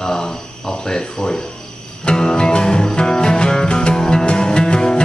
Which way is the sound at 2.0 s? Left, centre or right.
Centre.